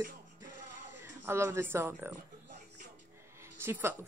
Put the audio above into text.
I love this song though. She fucks.